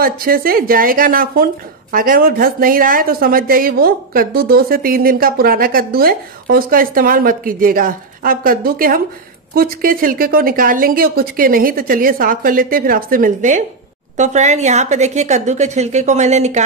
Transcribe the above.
अच्छे से जाएगा नाखून। अगर वो धस नहीं रहा है तो समझ जाइए वो कद्दू 2 से 3 दिन का पुराना कद्दू है और उसका इस्तेमाल मत कीजिएगा। अब कद्दू के हम कुछ के छिलके को निकाल लेंगे और कुछ के नहीं। तो चलिए साफ कर लेते हैं, फिर आपसे मिलते हैं। तो फ्रेंड यहाँ पे देखिए कद्दू के छिलके को मैंने निकाल।